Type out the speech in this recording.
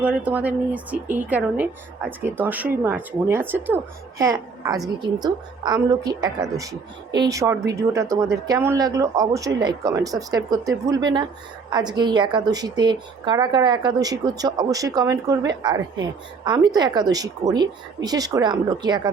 ঘরে তোমাদের নিয়ে এসেছি এই কারণে, আজকে 10ই মার্চ, মনে আছে তো? হ্যাঁ, আজকে কিন্তু আমলকি একাদশী। এই শর্ট ভিডিওটা তোমাদের কেমন লাগলো অবশ্যই like, comment, subscribe করতে ভুলবে না। আজকে এই একাদশীতে কারা কারা একাদশী করছো অবশ্যই কমেন্ট করবে। আর হ্যাঁ, আমি তো একাদশী করি, বিশেষ করে আমলকি একাদশী।